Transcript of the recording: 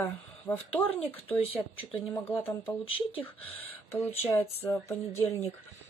Во вторник, то есть я что-то не могла там получить их, получается, в понедельник.